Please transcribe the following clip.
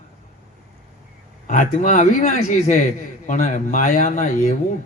આત્મા અવિનાશી છે, પણ માયાના એવું.